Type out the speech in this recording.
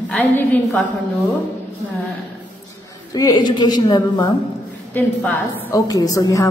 I live in Kathmandu. So your education level, ma'am? 10th pass. Okay, so you have